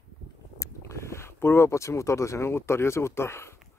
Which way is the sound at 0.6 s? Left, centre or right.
Left.